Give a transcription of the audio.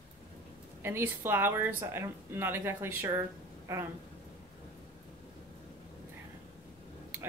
And these flowers, I'm not exactly sure. I